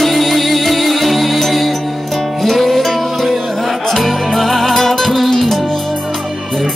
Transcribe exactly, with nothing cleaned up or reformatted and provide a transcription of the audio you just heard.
Hey, yeah, I tell my blues.